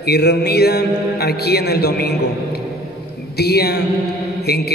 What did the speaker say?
Y reunida aquí en el domingo, día en que